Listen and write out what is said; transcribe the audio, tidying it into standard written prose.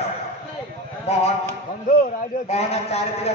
Mohan ଚାରିଦିଗ।